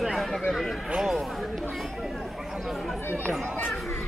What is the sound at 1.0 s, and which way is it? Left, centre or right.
Chatter, centre.